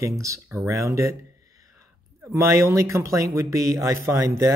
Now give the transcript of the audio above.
Around it. My only complaint would be I find that